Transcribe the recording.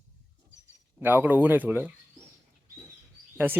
गावाकडं ऊन आहे थोडं.